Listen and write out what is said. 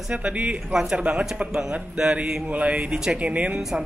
Saya tadi lancar banget, cepet banget dari mulai di check-inin sampai.